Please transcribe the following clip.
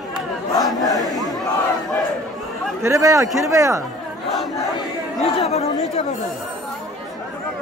खिर भैया, खिर भैया। नीचे बैठो, नीचे बैठो।